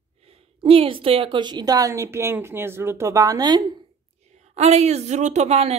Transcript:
Nie jest to jakoś idealnie pięknie zlutowane, ale jest zlutowane.